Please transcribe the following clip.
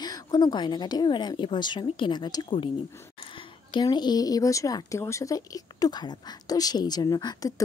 কোনো গয়নাগাটি এবারে এবছর আমি কেনাকাটি করিনি, কেননা এবছর আর্থিক অবস্থাটা একটু খারাপ, তো সেই জন্য। তো।